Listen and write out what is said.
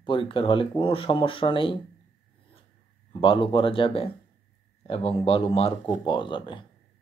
পরীক্ষার হলে কোনো সমস্যা নেই, ভালো করা যাবে এবং ভালো মার্কও পাওয়া যাবে।